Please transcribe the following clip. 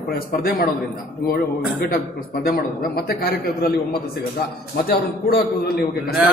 ಸ್ಪರ್ಧೆ ಮಾಡೋದ್ರಿಂದ, ನೀವು ಒಗ್ಗಟ್ಟಾಗಿ ಸ್ಪರ್ಧೆ ಮಾಡೋದ್ರಿಂದ ಮತ್ತೆ ಕಾರ್ಯಕರ್ತರಲ್ಲಿ ಒಮ್ಮತ ಸಿಗುತ್ತಾ? ಮತ್ತೆ ಅವ್ರನ್ನ ಕೂಡ ಹಾಕೋದ್ರಲ್ಲಿ ನಿಮಗೆ ಕಷ್ಟ?